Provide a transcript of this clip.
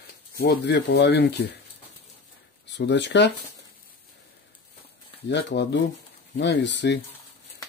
Вот две половинки судачка я кладу на весы.